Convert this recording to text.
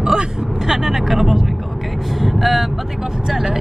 Oh, we gaan naar de carnavalswinkel, oké. Wat ik wil vertellen.